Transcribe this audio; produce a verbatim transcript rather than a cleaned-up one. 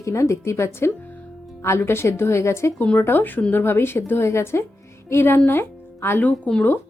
কিনা। দেখতেই পাচ্ছেন আলুটা সেদ্ধ হয়ে গেছে, কুমড়োটাও সুন্দরভাবেই সেদ্ধ হয়ে গেছে। এই রান্নায় আলু কুমড়ো।